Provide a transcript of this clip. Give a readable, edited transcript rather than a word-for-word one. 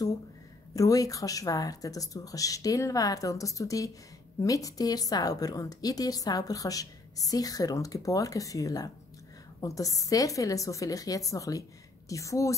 Du ruhig kannst werden, dass du kannst still werden und dass du dich mit dir selber und in dir selber kannst sicher und geborgen fühlen. Und dass sehr vieles, was vielleicht jetzt noch ein bisschen diffus